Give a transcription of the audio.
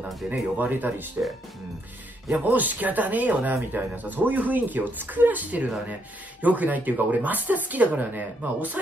なんてね、呼ばれたりして、うん。いや、もう仕方ねえよな、みたいなさ、そういう雰囲気を作らしてるのはね、良くないっていうか、俺、増田好きだからね、まあ、抑